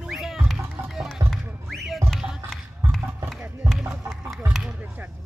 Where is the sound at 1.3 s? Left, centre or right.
Centre.